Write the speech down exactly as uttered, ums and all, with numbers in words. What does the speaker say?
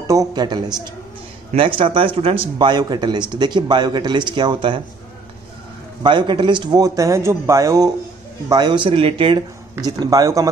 Photo catalyst. Next आता है students bio catalyst. देखिए बायो कैटलिस्ट क्या होता है। बायो कैटलिस्ट वो होते हैं जो बायो बायो से रिलेटेड जितने बायो का।